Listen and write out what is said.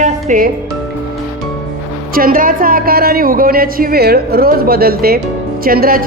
असते. चंद्राचा आकार आणि उगवण्याची वेळ रोज बदलते. चंद्राची.